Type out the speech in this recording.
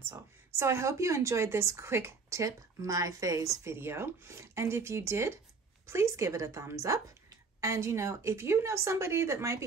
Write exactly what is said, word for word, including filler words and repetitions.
So, so I hope you enjoyed this quick tip, my phase video. And if you did, please give it a thumbs up. And you know, if you know somebody that might be